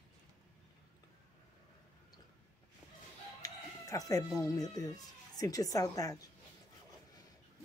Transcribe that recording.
Café bom, meu Deus. Senti saudade.